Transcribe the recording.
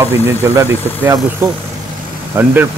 Engine चल रहा है, देख सकते हैं आप दोस्तों। 100।